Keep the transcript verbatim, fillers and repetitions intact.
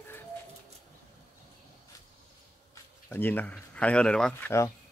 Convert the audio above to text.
Nhìn hay hơn rồi đó bác, thấy không?